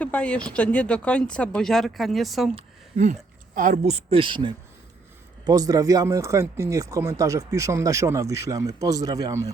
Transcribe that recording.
Chyba jeszcze nie do końca, bo ziarka nie są. Arbuz pyszny. Pozdrawiamy, chętnie niech w komentarzach piszą, nasiona wyślemy. Pozdrawiamy.